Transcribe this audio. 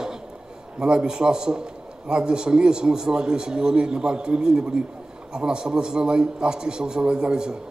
मलाई विश्वास छ, राज्य सङ्घीय संरचनामा गइसकेकोले नेपाल टेलिभिजनले पनि आफ्ना संरचनालाई राष्ट्रिय संरचनालाई जानेछ।